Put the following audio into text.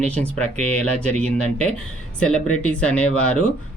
Nominations ప్రక్రియ ఎలా జరిగిందంటే సెలబ్రిటీస్ అనేవారు.